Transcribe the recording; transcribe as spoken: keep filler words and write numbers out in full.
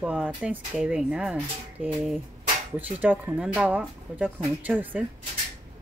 Của Thanksgiving nữa thì cũng chỉ cho khổng nên đâu á, cũng cho khổng chơi xíu.